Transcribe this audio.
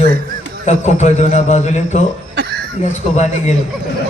का खूप दोना बाजूले तो लचको बानी गेलो.